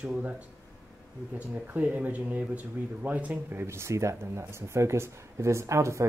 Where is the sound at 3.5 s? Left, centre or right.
Right.